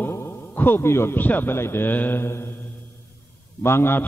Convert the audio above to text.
ခုတ်ပြီးတော့ဖြတ်ပလိုက်တယ်။ဘာငါ။